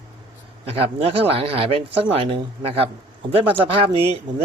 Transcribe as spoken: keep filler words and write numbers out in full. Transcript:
นะครับ เนื้อข้างหลังหายไปสักหน่อยหนึ่งนะครับ ผมได้มาสภาพนี้ผม